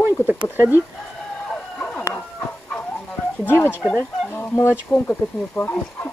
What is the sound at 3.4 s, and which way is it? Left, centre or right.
Speech, left.